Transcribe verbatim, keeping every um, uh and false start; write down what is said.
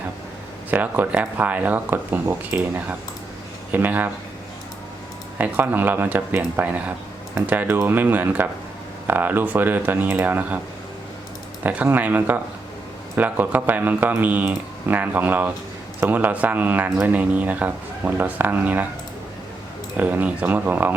ครับ เสร็จแล้วกด Apply แล้วก็กดปุ่มโอเคนะครับ เห็นไหมครับ ไอคอนของเรามันจะเปลี่ยนไปนะครับ มันจะดูไม่เหมือนกับรูปโฟลเดอร์ตัวนี้แล้วนะครับ แต่ข้างในมันก็เวลากดเข้าไปมันก็มีงานของเรา สมมุติเราสร้างงานไว้ในนี้นะครับ สมมติเราสร้างนี้นะ เออ นี่ สมมติผมเอา